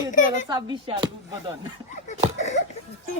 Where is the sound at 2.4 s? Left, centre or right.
Centre.